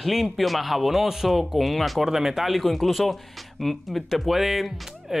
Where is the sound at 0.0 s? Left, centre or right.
Centre.